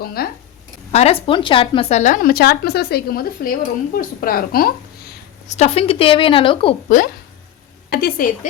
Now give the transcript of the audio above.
அரை spoon chat masala. நம்ம chat masala சேர்க்கும் போது ஃப்ளேவர் ரொம்ப சூப்பராக இருக்கும். ஸ்டஃபிங்க்கு தேவையான அளவுக்கு உப்பு எல்லாத்தையும் சேர்த்து.